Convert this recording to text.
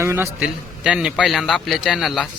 नवीन असतील त्यांनी पहिल्यांदा आपल्या चॅनलला.